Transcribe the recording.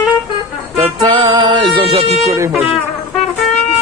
Tata, ils ont déjà picolé, moi.